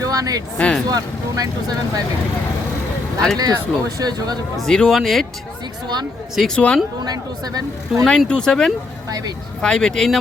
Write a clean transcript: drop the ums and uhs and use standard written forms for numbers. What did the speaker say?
018 61292758। আর একটু slow। অবশ্যই যোগাযোগ করুন। 018 61 61 2927 2927 58। 58 এই।